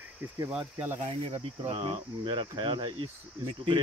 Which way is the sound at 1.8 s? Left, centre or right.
Right.